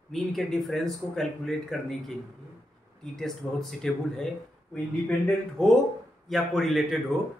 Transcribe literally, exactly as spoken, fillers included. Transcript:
Mean के difference को calculate करने के लिए टी टेस्ट बहुत सुटेबल है, वो इंडिपेंडेंट हो या कोरिलेटेड हो।